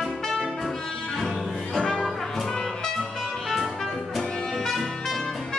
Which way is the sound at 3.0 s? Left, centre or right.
Centre.